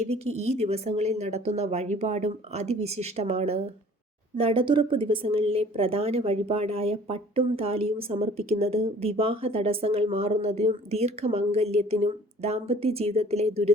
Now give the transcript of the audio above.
ദേവിക്ക് ഈ ദിവസങ്ങളിൽ നടത്തുന്ന വഴിപാടും അതിവിശിഷ്ടമാണ്. നടതുറപ്പ് ദിവസങ്ങളിലെ പ്രധാന വഴിപാടായ പട്ടും താലിയും സമർപ്പിക്കുന്നത് വിവാഹ തടസ്സങ്ങൾ മാറുന്നതിനും ദീർഘമംഗല്യത്തിനും ദാമ്പത്യ ജീവിതത്തിലെ.